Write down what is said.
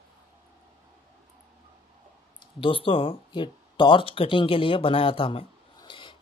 दोस्तों, ये torch cutting के लिए बनाया था मैं।